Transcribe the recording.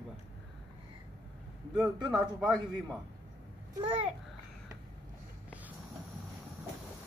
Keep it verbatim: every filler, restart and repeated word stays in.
你不要不要拿猪八给喂嘛。